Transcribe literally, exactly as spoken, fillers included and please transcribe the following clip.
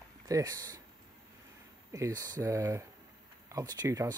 This is uh, altitude has.